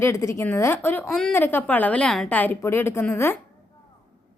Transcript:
എടുത്തിരിക്കുന്നത്. ഒരു 1.5 കപ്പ് അളവിലാണ് കേട്ടോ അരിപ്പൊടി എടുക്കുന്നത്.